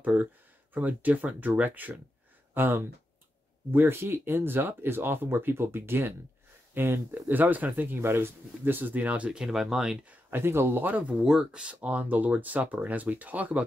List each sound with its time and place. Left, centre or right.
0.0 s speech: right
9.4 s speech: centre
10.3 s speech: right
11.2 s speech: centre